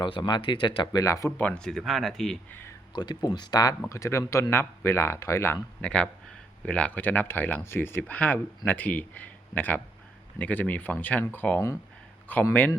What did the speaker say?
เราสามารถที่จะจับเวลาฟุตบอล 45 นาที กดที่ปุ่ม start มันก็จะเริ่มต้นนับเวลาถอยหลังนะครับ เวลาก็จะนับถอยหลัง 45 นาทีนะครับ อันนี้ก็จะมีฟังก์ชันของ comment.